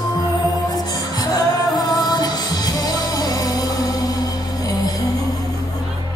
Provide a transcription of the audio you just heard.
Her own hand.